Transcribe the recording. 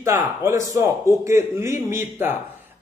Olha só, o que limita.